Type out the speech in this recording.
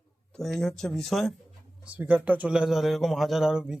তো এই হচ্ছে বিষয়, স্পিকারটা চলে আসে। আর এরকম হাজার আরও।